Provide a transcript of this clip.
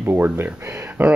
Board there. All right.